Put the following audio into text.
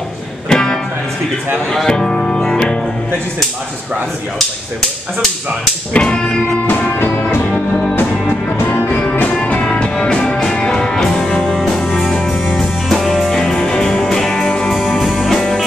I'm trying to speak Italian. Then she said muchas gracias. I was like, say what? I said lasagna.